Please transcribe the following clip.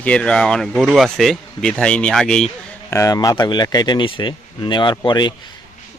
গরু আছে বিধায় ইনি আগেই মাথাগুলা কেটে নিছে। নেওয়ার পরে।